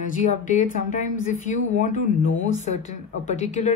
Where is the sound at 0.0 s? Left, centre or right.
Left.